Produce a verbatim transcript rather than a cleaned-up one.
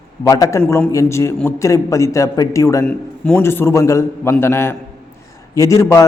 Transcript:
வடக்கன்குளம் என்று முத்திரை பதித்த பெட்டியுடன் மூன்று சுரூபங்கள் வந்தன. எதிர்பார்.